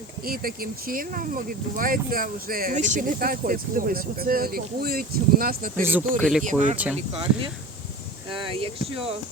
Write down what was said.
І таким чином відбувається вже реабілітація повна. Лікують. У нас на території Зубки лікують. є гарна лікарня. Якщо